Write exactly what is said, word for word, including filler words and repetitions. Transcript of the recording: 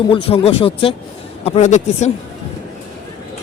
মূল সংঘর্ষ হচ্ছে, আপনারা দেখতেছেন।